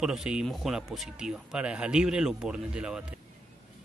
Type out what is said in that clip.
Proseguimos con la positiva para dejar libre los bornes de la batería.